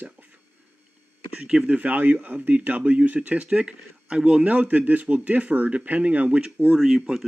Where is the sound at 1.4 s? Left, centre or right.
Centre.